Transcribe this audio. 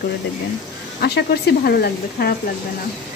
করে দেখবেন। আশা করছি ভালো লাগবে, খারাপ লাগবে না।